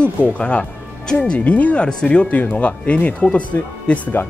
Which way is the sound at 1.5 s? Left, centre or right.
Left.